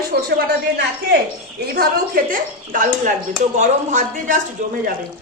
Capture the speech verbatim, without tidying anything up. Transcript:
সর্ষে বাটা দিয়ে না খেয়ে এইভাবেও খেতে দারুণ লাগবে। তো গরম ভাত দিয়ে জাস্ট জমে যাবে।